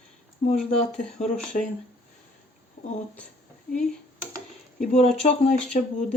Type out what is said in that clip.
Можу дати горошин. От. І бурачок найще буде.